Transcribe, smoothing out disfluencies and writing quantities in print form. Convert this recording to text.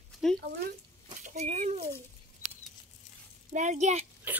Hı? Bunun kolunu mu oldu? Belge.